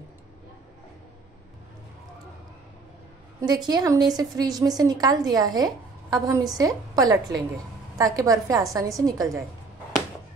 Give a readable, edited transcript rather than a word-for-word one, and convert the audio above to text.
देखिए, हमने इसे फ्रिज में से निकाल दिया है। अब हम इसे पलट लेंगे ताकि बर्फ़ी आसानी से निकल जाए।